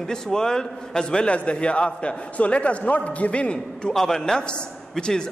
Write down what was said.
This world as well as the hereafter. So let us not give in to our nafs, which is